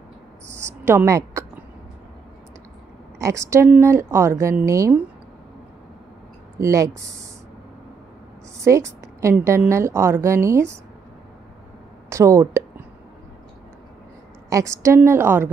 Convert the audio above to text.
Stomach. External organ name legs. Sixth internal organ is throat. External organ.